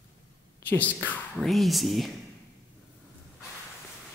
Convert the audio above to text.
Just crazy.